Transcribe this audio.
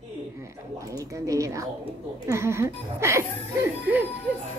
อย่างนี้ก็ดีแล้ว